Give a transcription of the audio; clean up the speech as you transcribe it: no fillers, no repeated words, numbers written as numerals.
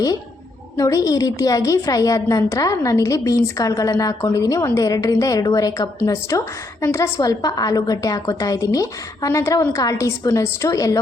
ನೋಡಿ, ಈ ರೀತಿಯಾಗಿ ಫ್ರೈ ಆದ ನಂತರ ನಾನಿಲ್ಲಿ ಬೀನ್ಸ್ ಕಾಳುಗಳನ್ನು ಹಾಕ್ಕೊಂಡಿದ್ದೀನಿ, ಒಂದು 2ರಿಂದ 2.5 ಕಪ್ನಷ್ಟು. ನಂತರ ಸ್ವಲ್ಪ ಆಲೂಗಡ್ಡೆ ಹಾಕೋತಾ ಇದ್ದೀನಿ. ಆನಂತರ ಒಂದು 1/4 ಟೀ ಸ್ಪೂನಷ್ಟು ಯೆಲ್ಲೋ.